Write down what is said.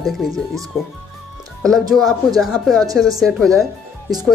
देख लीजिए इसको, मतलब जो आपको जहाँ पे अच्छे से सेट हो जाए इसको।